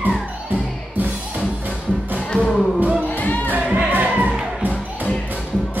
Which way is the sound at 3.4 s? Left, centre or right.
Right.